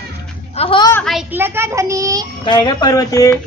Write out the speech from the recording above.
अहो, ऐकलं का धनी? काय ग पार्वती?